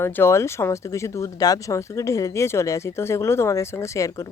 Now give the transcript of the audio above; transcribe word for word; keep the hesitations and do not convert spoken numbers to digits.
জল সমস্ত কিছু, দুধ, ডাব সমস্ত কিছু ঢেলে দিয়ে চলে আসি। তো সেগুলো তোমাদের সঙ্গে শেয়ার করব।